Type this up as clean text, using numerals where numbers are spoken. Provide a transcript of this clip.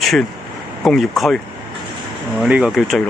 村工業區，呢個叫聚。